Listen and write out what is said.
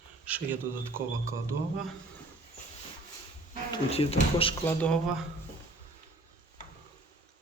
Ще є додаткова кладова. Тут є також кладова.